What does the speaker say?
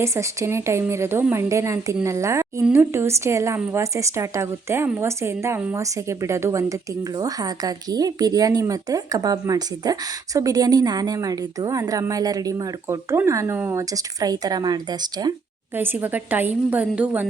ಅಷ್ಟೇ ಟೈಮ್ ಇರೋದು. ಮಂಡೇ ನಾನು ತಿನ್ನಲ್ಲ. ಇನ್ನು ಟ್ಯೂಸ್ಡೇ ಎಲ್ಲ ಅಮಾವಾಸ್ಯೆ ಸ್ಟಾರ್ಟ್ ಆಗುತ್ತೆ. ಅಮಾವಾಸ್ಯೆಯಿಂದ ಅಮಾವಾಸ್ಯೆಗೆ ಬಿಡೋದು ಒಂದು ತಿಂಗಳು. ಹಾಗಾಗಿ ಬಿರಿಯಾನಿ ಮತ್ತು ಕಬಾಬ್ ಮಾಡಿಸಿದ್ದೆ. ಸೊ ಬಿರಿಯಾನಿ ನಾನೇ ಮಾಡಿದ್ದು, ಅಂದರೆ ಅಮ್ಮ ಎಲ್ಲ ರೆಡಿ ಮಾಡಿಕೊಟ್ರು, ನಾನು ಜಸ್ಟ್ ಫ್ರೈ ಥರ ಮಾಡಿದೆ ಅಷ್ಟೇ. ಗೈಸ್, ಇವಾಗ ಟೈಮ್ ಬಂದು 1.